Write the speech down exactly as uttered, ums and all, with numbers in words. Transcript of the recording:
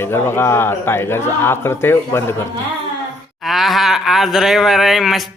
Tiger बघा, टायगरचं आ करते, बंद करते. हा हा आज रविवार आहे, मस्त.